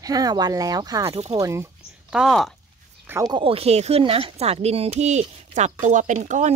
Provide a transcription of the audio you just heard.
5 วันแล้วค่ะทุกคนก็ เขาก็โอเคขึ้นนะ จากดินที่จับตัวเป็นก้อน